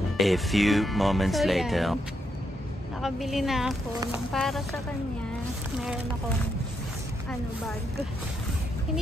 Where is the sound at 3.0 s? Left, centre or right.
Centre.